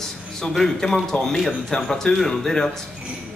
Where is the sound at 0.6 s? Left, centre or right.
Centre.